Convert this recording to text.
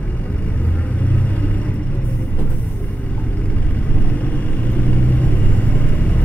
(no speech)